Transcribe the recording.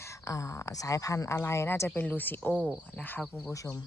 สายพันธุ์อะไรน่าจะเป็นลูซิโอนะคะคุณผู้ชม